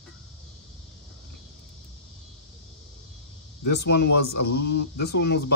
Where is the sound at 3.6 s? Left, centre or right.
Left.